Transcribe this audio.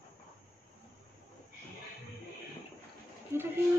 এটা কি?